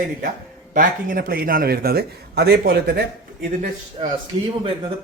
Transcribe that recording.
ഇല്ല, ബാക്ക് ഇങ്ങനെ പ്ലെയിൻ ആണ് വരുന്നത്. അതേപോലെ തന്നെ ഇതിന്റെ സ്ലീവ് വരുന്നത്.